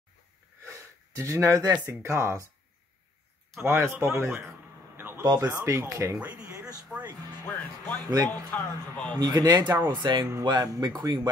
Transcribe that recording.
Did you know this in Cars? Why is Bob is speaking? You can hear Daryl saying where McQueen.